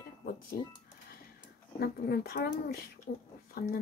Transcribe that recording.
뭐지? 나 분명 파란 머리 봤는데.